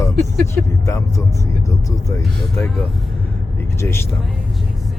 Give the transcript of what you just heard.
Czyli tamtąd i do tutaj, i do tego i gdzieś tam.